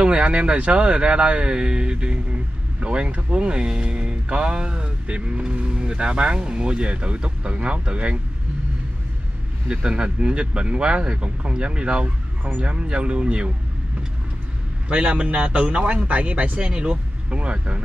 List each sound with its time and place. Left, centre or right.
0.0 s speech: right
9.7 s speech: right
14.9 s speech: right